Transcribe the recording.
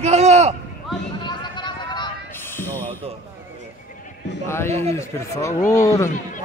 Ai, per favor.